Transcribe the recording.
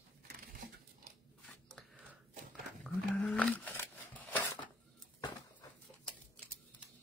Glue that on.